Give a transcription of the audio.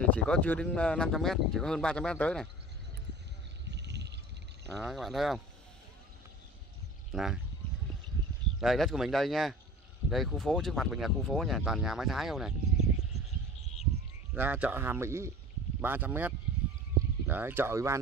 Thì chỉ có chưa đến 500 m, chỉ có hơn 300 m tới này. Đó, các bạn thấy không? Này. Đây đất của mình đây nha. Đây khu phố trước mặt mình là khu phố nhà toàn nhà mái Thái không này. Ra chợ Hàm Mỹ 300 m. Đấy, chợ Ủy ban.